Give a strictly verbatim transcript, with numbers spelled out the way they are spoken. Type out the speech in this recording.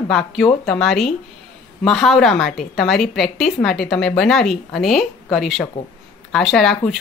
વાક્યો તમારી મહાવરા માટે, તમારી પ્રેક્ટિસ માટે તમે બનાવી અને કરી શકો. આશા રાખું છું.